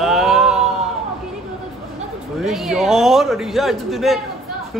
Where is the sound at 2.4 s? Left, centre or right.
Centre.